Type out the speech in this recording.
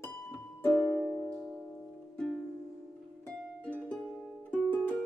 (no speech)